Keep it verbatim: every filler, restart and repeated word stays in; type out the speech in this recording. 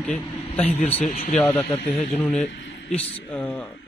के तहे दिल से शुक्रिया अदा करते हैं, जिन्होंने इस।